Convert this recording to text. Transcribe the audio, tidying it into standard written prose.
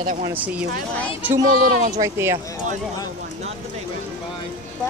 That want to see you. Two more little ones right there. One little one, not the big one.